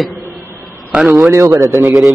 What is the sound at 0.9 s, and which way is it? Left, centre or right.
Speech, centre.